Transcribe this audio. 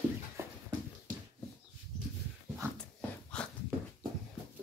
Wacht, wacht.